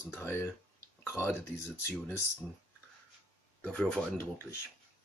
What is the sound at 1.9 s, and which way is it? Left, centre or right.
Speech, left.